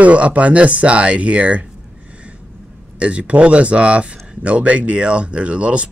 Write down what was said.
Up on this side here is you pull this off, no big deal. There's a little